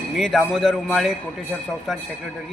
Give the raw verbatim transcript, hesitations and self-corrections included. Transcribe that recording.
मी दामोदर उमाळे, कोटेश्वर संस्थान सेक्रेटरी.